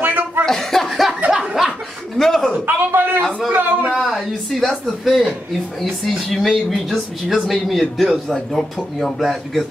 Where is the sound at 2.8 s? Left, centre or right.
Right.